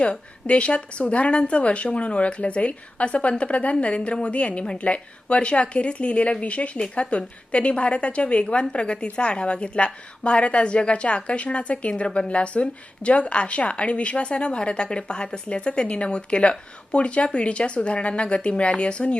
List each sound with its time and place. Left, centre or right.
0.0 s a woman's voice: left